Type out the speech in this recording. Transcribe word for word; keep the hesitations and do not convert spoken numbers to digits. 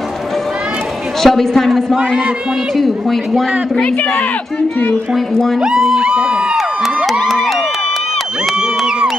Shelby's time in the small arena is a twenty-two point one three seven, two two point one three seven. Ashton.